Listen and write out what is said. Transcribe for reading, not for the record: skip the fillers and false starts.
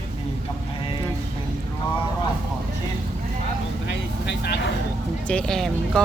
มีกำแพงเป็นรั้วรอบขอบชิด เจแอมก็